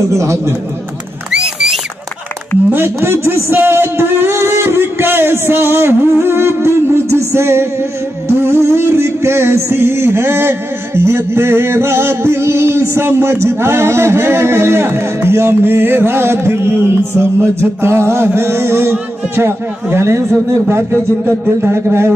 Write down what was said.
हाथ में। मैं तुझसे दूर कैसा हूँ, तू मुझसे दूर कैसी है, ये तेरा दिल समझता है या मेरा दिल समझता है। अच्छा, ज्ञानेंद्र सर ने एक बात कही, जिनका दिल धड़क रहा है।